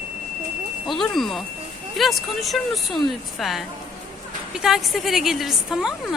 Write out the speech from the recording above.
Olur mu? Biraz konuşur musun lütfen? Bir dahaki sefere geliriz, tamam mı?